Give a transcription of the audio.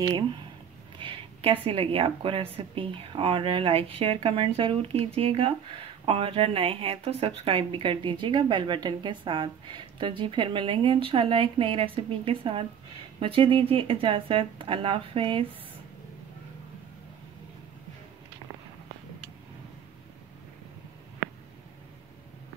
ये कैसी लगी आपको रेसिपी, और like share comment ज़रूर कीजिएगा, और नए हैं तो सब्सक्राइब भी कर दीजिएगा बेल बटन के साथ। तो जी फिर मिलेंगे इंशाल्लाह एक नई रेसिपी के साथ। मुझे दीजिए इजाज़त, अल्लाह हाफ़िज़।